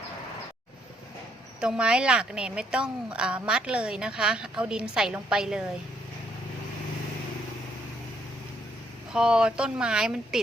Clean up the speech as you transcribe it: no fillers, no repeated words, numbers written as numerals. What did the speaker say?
ตรงไม้หลักเนี่ยไม่ต้องมัดเลยนะคะ เอาดินใส่ลงไปเลย พอต้นไม้มันติด